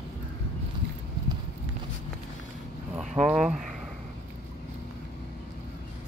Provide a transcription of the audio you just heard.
Uh-huh.